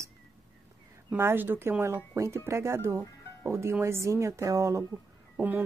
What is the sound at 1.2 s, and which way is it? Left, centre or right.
A woman's voice, right.